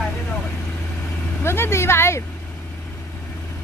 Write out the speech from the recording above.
Vướng cái gì vậy?